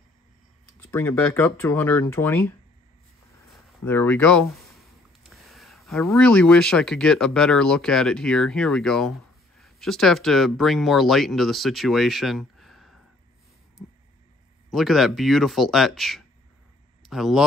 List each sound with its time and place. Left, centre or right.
0.9 s speech: centre
14.7 s speech: centre